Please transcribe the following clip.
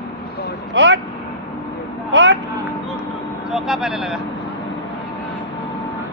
8 8 चौका पहले लगा।